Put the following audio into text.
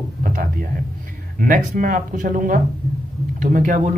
बता दिया है। नेक्स्ट मैं आपको चलूंगा तो मैं क्या बोलूँगा।